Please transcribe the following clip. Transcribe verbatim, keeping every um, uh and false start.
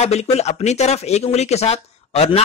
बिल्कुल अपनी तरफ एक उंगली के साथ और ना।